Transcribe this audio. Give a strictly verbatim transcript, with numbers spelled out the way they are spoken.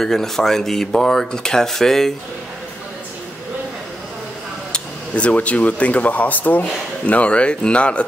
You're gonna find the bar and cafe. Is it what you would think of a hostel? No, right? Not at